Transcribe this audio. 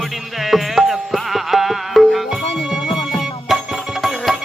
முடிந்ததப்பா. உட்காந்துங்கிறவங்க வந்தாங்கம்மா.